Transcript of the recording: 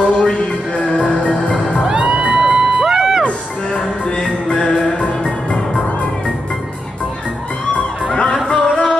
You there, standing there, and I thought.